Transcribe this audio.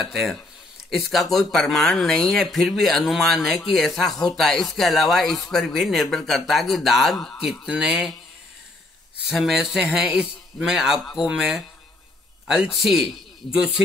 जाते हैं। इसका कोई प्रमाण नहीं है, फिर भी अनुमान है कि ऐसा होता है। इसके अलावा इस पर भी निर्भर करता है कि दाग कितने समय से हैं। इसमें आपको मैं अलसी जो।